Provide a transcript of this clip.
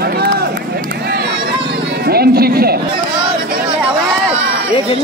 1-6.